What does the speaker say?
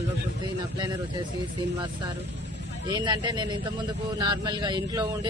కల్వకుర్తి. నా ప్లానర్ వచ్చేసి శ్రీనివాస్ సారు. ఏంటంటే నేను ఇంత ముందుకు నార్మల్గా ఇంట్లో ఉండి.